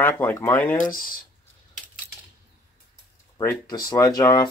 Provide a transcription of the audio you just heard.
Like mine is. Break the sludge off.